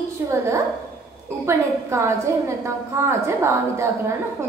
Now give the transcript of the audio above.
වල උපනෙත් කාච එහෙම නැත්නම් කාච භාවිතා කරන්න.